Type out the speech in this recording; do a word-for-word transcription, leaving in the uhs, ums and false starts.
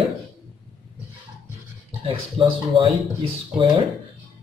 X plus Y square.